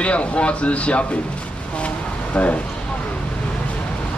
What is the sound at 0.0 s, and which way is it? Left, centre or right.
Speech, left.